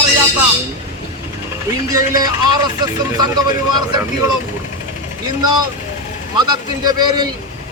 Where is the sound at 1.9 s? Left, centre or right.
Centre.